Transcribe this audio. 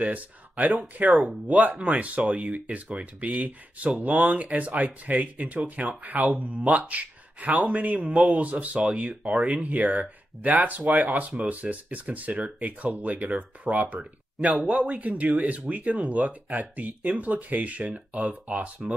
I don't care what my solute is going to be, so long as I take into account how many moles of solute are in here. That's why osmosis is considered a colligative property. Now, what we can do is we can look at the implication of osmosis.